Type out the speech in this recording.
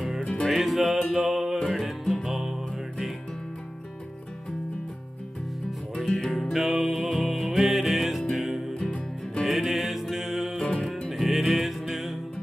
Praise the Lord in the morning. For you know it is noon, it is noon, it is noon.